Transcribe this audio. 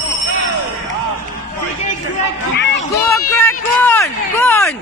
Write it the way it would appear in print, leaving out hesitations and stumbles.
Go on, Greg, go on, go on.